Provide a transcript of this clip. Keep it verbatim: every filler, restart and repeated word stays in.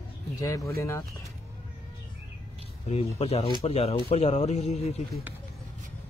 जय भोलेनाथ। अरे ऊपर जा रहा, ऊपर जा रहा, ऊपर जा रहा, अरे अरे अरे अरे।